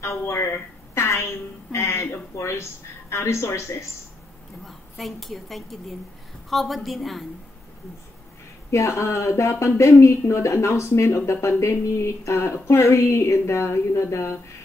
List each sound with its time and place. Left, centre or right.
0.0 s a woman's voice: left
0.9 s a sound: left
1.7 s a woman's voice: left
4.6 s a woman's voice: centre
8.6 s a woman's voice: left